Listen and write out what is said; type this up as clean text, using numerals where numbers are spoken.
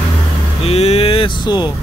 Isso.